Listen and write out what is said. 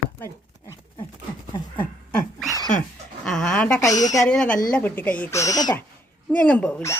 വരി. ആണ്ട കയ്യിൽ കയറിയ നല്ല കുട്ടി കയ്യിൽ കയറി കേട്ടാ. ഇനി എങ്ങും പോവില്ല.